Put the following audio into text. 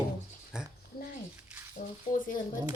ฮะ คุณนาย โอ้ ปู่สิเอิ้นเพิ่น